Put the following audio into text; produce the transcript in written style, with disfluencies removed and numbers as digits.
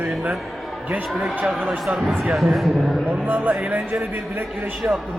Köyünden genç bilekçi arkadaşlarımız geldi. Onlarla eğlenceli bir bilek güreşi yaptım.